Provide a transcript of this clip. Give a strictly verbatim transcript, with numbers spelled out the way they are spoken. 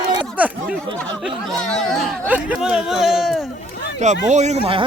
자, 뭐 이런 거 많이.